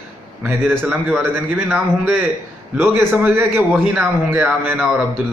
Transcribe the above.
मेहदी अलैहिस्सलाम के वालिदैन के भी नाम होंगे। लोग ये समझ गए कि वही नाम होंगे आमेना और अब्दुल्ला।